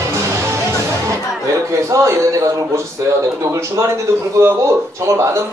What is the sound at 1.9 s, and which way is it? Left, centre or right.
Speech, right.